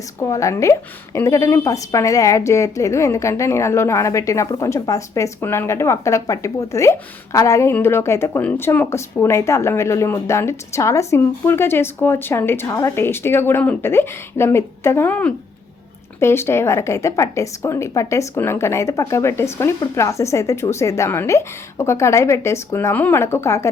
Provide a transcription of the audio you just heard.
వేసుకోవాలండి. ఎందుకంటే నేను పసుపు అనేది యాడ్ చేయట్లేదు, ఎందుకంటే నేను అందులో నానబెట్టినప్పుడు కొంచెం పసుపు వేసుకున్నాను కాబట్టి వక్కలకు పట్టిపోతుంది. అలాగే ఇందులోకి అయితే కొంచెం ఒక స్పూన్ అయితే అల్లం వెల్లుల్లి ముద్ద అండి. చాలా సింపుల్గా చేసుకోవచ్చు అండి, చాలా టేస్టీగా కూడా ఉంటుంది. ఇలా మెత్తగా పేస్ట్ అయ్యే వరకు అయితే పట్టేసుకోండి. పట్టేసుకున్నాకనైతే పక్క పెట్టేసుకొని ఇప్పుడు ప్రాసెస్ అయితే చూసేద్దామండి. ఒక కడాయి పెట్టేసుకుందాము. మనకు.